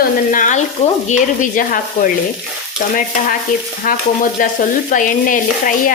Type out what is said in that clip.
ಒಂದು 4 ಗೇರು ಬೀಜ ಹಾಕ್ಕೊಳ್ಳಿ. ಟೊಮೆಟೊ ಹಾಕುವ ಮೊದಲ ಸ್ವಲ್ಪ ಎಣ್ಣೆಯಲ್ಲಿ ಫ್ರೈ.